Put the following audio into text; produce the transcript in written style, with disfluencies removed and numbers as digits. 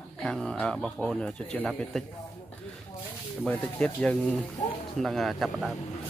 ខាងបងប្អូនជនជាតិណាពេលតិចមើលតិចទៀតយើងនឹងចាប់ផ្ដើម។